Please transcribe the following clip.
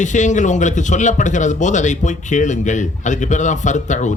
விஷயங்கள் உங்களுக்கு சொல்லப்படுகிறது போது அதை போய் கேளுங்கள். அதுக்கு பேர் தான் ஃபர்தஉ.